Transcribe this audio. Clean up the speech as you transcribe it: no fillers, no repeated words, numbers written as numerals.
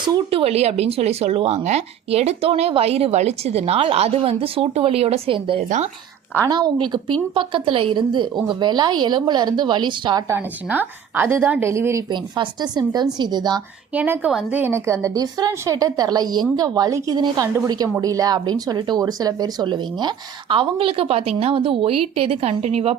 சூட்டு வலி அப்படின்னு சொல்லி சொல்லுவாங்க. எடுத்தோடனே வயிறு வலிச்சதுனால் அது வந்து சூட்டு வலியோடு சேர்ந்தது தான். ஆனால் உங்களுக்கு பின்பக்கத்தில் இருந்து உங்கள் விலா எலும்புல இருந்து வலி ஸ்டார்ட் ஆனுச்சுன்னா அதுதான் delivery pain. First symptoms இதுதான். எனக்கு அந்த டிஃப்ரென்ஷியேட்டே தெரில, எங்கே வலிக்குதுன்னே கண்டுபிடிக்க முடியல அப்படின்னு சொல்லிட்டு ஒரு சில பேர் சொல்லுவீங்க. அவங்களுக்கு பார்த்தீங்கன்னா வந்து ஒயிட் எது கண்டினியூவாக.